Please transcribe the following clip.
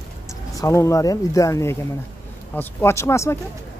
Salonlari ham идеальный ekan mana. Hozir ochiq emasmi aka?